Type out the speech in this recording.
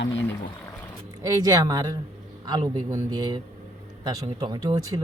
নামিয়ে নেব। এই যে আমার আলু বেগুন দিয়ে, তার সঙ্গে টমেটোও ছিল।